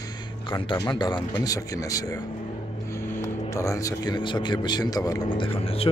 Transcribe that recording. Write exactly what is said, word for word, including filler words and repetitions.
घन्टामा ढलान पनि सकिनेछ। यो ढलान सकिने सकिएपछि पनि तपाईँहरूलाई म देखाउनेछु।